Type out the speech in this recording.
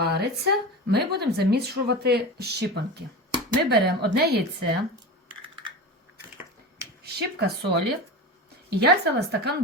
Вариться, ми будемо замішувати щіпанки. Ми беремо одне яйце, щіпка солі, і я взяла стакан.